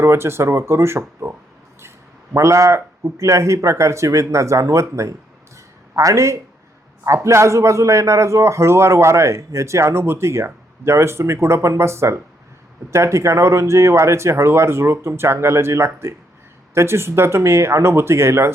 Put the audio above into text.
सर्वचे सर्व करू शकतो. मला कुठल्याही प्रकारची वेदना जाणवत नाही. आणि आपल्या आजूबाजूला येणारा जो हळूवार वारा आहे याची अनुभूती घ्या. ज्यावेळेस तुम्ही कुठं पण बसाल, त्या ठिकाणावरून जी वाऱ्याची हळूवार झुळूक तुमच्या अंगाला जी लागते, त्याचीसुद्धा तुम्ही अनुभूती घ्यायला.